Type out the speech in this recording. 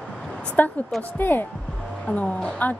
スタッフとしてアー